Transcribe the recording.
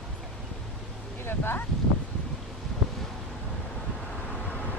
Ile tak?